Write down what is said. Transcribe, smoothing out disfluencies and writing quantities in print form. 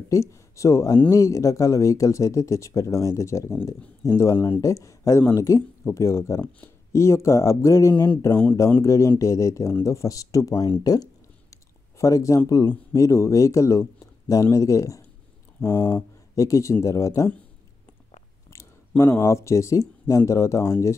So అన్ని రకాల vehicles అయితే తెచ్చిపెట్టడం అయితే జరిగింది. ఎందువలనంటే అది మనకి ఉపయోగకరం. ఈ యొక్క up gradient and down gradient ఏదైతే ఉందో first point, for example మీరు వెహికల్ దాని మీదకి ఎక్కించిన తర్వాత మనం ఆఫ్ చేసి దాని తర్వాత ఆన్ చేసి.